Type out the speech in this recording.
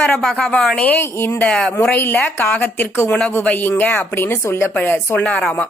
பகவானே இந்த முறையில காகத்திற்கு உணவு வையுங்க அப்படின்னு சொன்னாராமா.